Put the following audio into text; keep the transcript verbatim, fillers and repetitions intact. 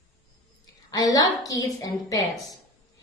I love kids and pets.